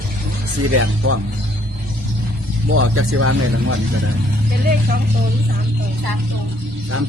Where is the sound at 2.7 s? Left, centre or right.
Right.